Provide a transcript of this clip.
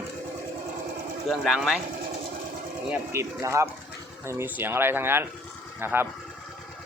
เครื่องดังไหม เงียบกริบนะครับ ไม่มีเสียงอะไรทั้งนั้นนะครับ